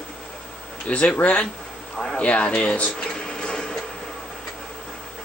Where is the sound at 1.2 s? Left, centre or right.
Left.